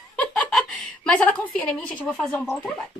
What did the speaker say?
Mas ela confia em mim, gente, eu vou fazer um bom trabalho.